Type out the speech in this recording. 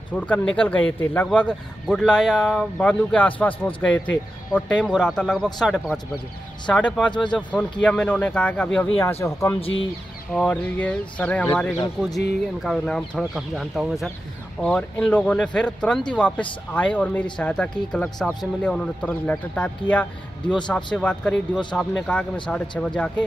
छोड़कर निकल गए थे, लगभग गुडला या बांदू के आसपास पहुंच गए थे और टाइम हो रहा था लगभग 5:30 बजे। 5:30 बजे जब फ़ोन किया मैंने, उन्हें कहा कि अभी अभी यहाँ से हुक्म जी और ये सर हैं हमारे रिंकू जी, इनका नाम थोड़ा कम जानता हूँ मैं सर, और इन लोगों ने फिर तुरंत ही वापस आए और मेरी सहायता की। क्लर्क साहब से मिले, उन्होंने तुरंत लेटर टाइप किया, डीओ साहब से बात करी। डीओ साहब ने कहा कि मैं 6:30 बजे आके।